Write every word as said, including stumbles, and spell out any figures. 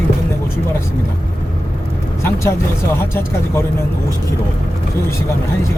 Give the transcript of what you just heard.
끝내고 출발했습니다. 상차지에서 하차지까지 거리는 오십 킬로미터, 소요시간은 한 시간.